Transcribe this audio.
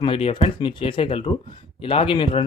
My dear friends, మీరు చేసేయగలరు. ఇలాగే మీరు.